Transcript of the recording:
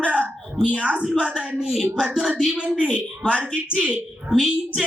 మీ ఆశీర్వాదాన్ని, పెద్దల దీవెన్ని వారికి ఇచ్చి మీ ఇచ్చే.